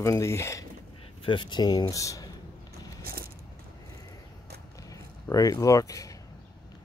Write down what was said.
70 15s. Right look.